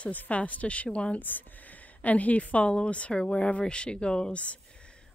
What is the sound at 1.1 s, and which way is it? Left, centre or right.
Speech, left.